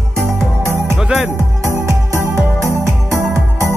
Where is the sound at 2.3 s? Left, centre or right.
Right.